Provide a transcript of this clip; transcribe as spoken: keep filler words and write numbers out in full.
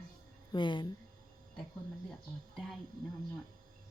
แม่น แต่คนมันเลือกบ่ได้เนาะเนาะ.